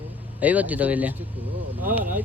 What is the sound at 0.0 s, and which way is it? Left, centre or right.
Speech, centre.